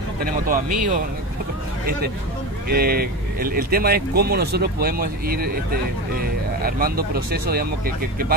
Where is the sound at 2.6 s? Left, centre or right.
Right.